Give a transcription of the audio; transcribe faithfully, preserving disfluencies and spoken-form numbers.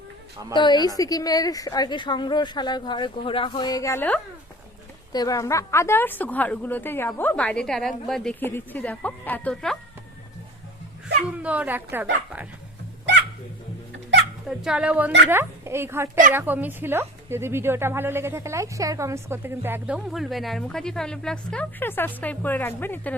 তো এই সিকিমের আর কি সংগ্রহশালার ঘর ঘোরা হয়ে গেল। তো এবার আমরা আদার্স ঘরগুলোতে যাব। বাইরেটা আর একবার দেখিয়ে দিচ্ছি, দেখো এতটা সুন্দর একটা ব্যাপার। তো চলো বন্ধুরা, এই ঘরটা এরকমই ছিল। যদি ভিডিওটা ভালো লেগে থাকে like, share, comments করতে কিন্তু একদম ভুলবে না। আর মুখার্জি ফ্যামিলি ব্লগসকে অবশ্যই সাবস্ক্রাইব করে রাখবেন। নিত্য।